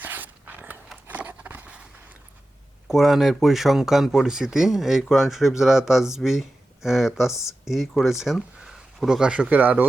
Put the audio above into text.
কোরআনের পরিসংখ্যান পরিচিতি। এই কোরআন শরীফ যারা তাসহিহ করেছেন প্রকাশকের আরও।